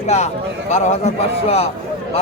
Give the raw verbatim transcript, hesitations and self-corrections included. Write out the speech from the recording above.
বারো হাজার পাঁচশো।